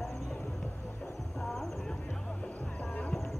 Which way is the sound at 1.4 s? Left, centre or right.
Centre.